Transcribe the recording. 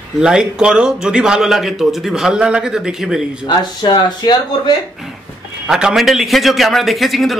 Like করো যদি ভালো লাগে, তো যদি ভালো না লাগে তো দেখে বেরিয়ে যাও। আর শেয়ার করবে, আর কমেন্টে লিখেছো কি আমরা দেখেছি কিন্তু।